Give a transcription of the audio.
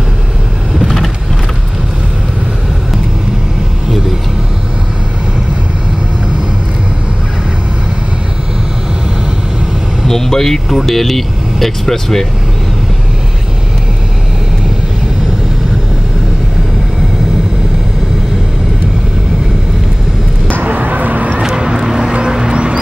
ये देखिए, Mumbai to Delhi expressway.